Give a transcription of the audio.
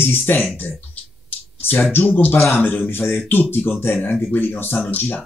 Esistente. Se aggiungo un parametro che mi fa vedere tutti i container, anche quelli che non stanno girando,